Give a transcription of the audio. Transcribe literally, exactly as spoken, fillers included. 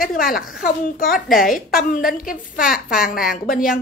Cái thứ ba là không có để tâm đến cái phàn nàn của bệnh nhân.